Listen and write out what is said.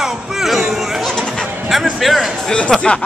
Boo! I'm embarrassed.